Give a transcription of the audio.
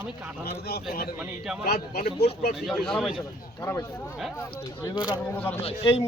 আমি কাটানোর মানে এটা আমার মানে পোস্ট। এই।